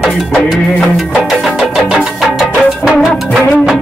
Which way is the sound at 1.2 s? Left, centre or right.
Centre.